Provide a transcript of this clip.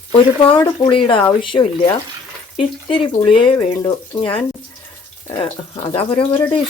ഒരുപാട് പുളിയുടെ ആവശ്യമില്ല, ഇത്തിരി പുളിയേ വേണ്ടൂ. ഞാൻ അതവരവരുടെ.